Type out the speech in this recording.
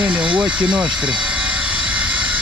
În ochii noștri.